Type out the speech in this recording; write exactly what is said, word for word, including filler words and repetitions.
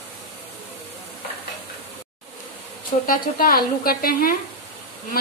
छोटा छोटा आलू कटे हैं।